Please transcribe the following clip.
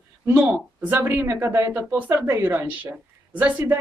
Но за время, когда этот полстар, да и раньше, заседание.